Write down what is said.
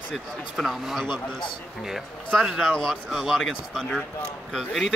It's phenomenal. I love this. Yeah. Sided it out a lot against Thunder, because